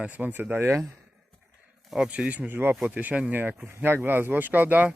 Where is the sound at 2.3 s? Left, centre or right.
Right.